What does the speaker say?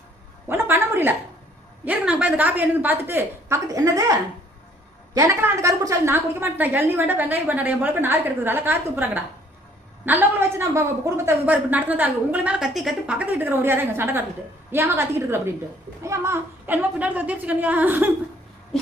ஒன்றும் பண்ண முடியல. இருக்கு நாங்கள் போய் இந்த காப்பி என்னன்னு பார்த்துட்டு பக்கத்து என்னது எனக்கெல்லாம் அந்த கருப்பு சாலி நான் குடிக்க மாட்டேன். இளநீ வேண்டாம், வெங்காயம் வேண்டாம், என் பொழப்பு நார் கிடக்குறதால கார் துப்புறாங்கடா. நல்லவங்களை வச்சு நம்ம குடும்பத்தை நடத்தினதா உங்களை மேல கத்தி கத்தி பக்கத்து வீட்டுக்கு இருக்கிற ஒரு எங்க சண்டை காட்டிட்டு ஏமா கத்திக்கிட்டு இருக்கிற அப்படின்ட்டு. ஐயாம்மா என்னமோ பின்னாடி தத்திருச்சுக்கணியா.